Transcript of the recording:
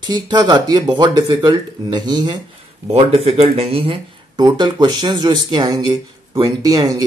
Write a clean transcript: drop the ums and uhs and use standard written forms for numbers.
ठीक ठाक आती है, बहुत डिफिकल्ट नहीं है, बहुत डिफिकल्ट नहीं है। टोटल क्वेश्चंस जो इसके आएंगे 20 आएंगे।